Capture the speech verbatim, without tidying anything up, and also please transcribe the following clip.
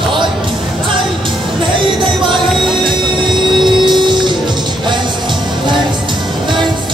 代替你地位。Thanks, thanks, thanks.